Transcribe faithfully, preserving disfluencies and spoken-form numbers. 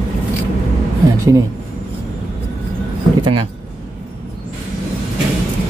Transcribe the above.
Nah, sini di tengah.